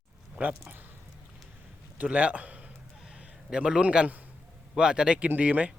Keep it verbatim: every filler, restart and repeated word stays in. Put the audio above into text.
ครับ จุดแล้ว เดี๋ยวมาลุ้นกัน ว่าจะได้กินดีไหม